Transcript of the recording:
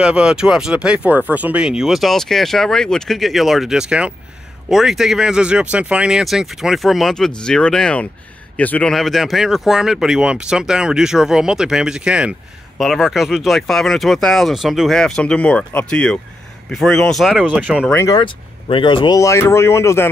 Have two options to pay for it. First one being US dollars cash outright, which could get you a larger discount. Or you can take advantage of 0% financing for 24 months with zero down. Yes, we don't have a down payment requirement, but if you want some down, reduce your overall monthly payments, you can. A lot of our customers do like 500 to 1,000. Some do half, some do more. Up to you. Before you go inside, I was like showing the rain guards. Rain guards will allow you to roll your windows down.